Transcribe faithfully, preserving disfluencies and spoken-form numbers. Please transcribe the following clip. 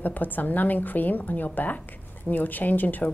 Put some numbing cream on your back and you'll change into a